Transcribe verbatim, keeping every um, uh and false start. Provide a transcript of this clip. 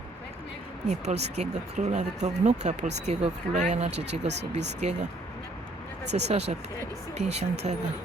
Nie polskiego króla, tylko wnuka polskiego króla Jana trzeciego Sobieskiego, cesarza pięćdziesiątego.